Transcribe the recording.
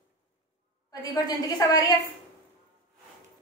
कधी भर जिंदगी सवारी है।